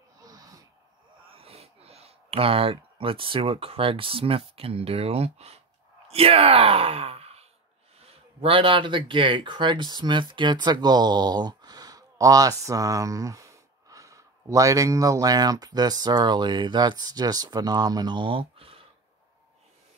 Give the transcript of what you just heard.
Alright, let's see what Craig Smith can do. Yeah! Right out of the gate, Craig Smith gets a goal. Awesome. Lighting the lamp this early. That's just phenomenal.